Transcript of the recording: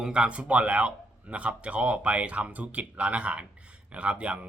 วงการฟุตบอลแล้วนะครับแต่เขาออกไปทำธุรกิจร้านอาหารนะครับอย่าง